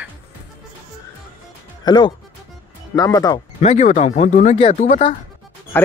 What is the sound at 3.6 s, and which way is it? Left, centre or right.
Speech, left.